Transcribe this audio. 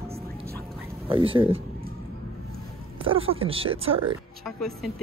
Are you serious? Is that a fucking shit turd? Chocolate scented.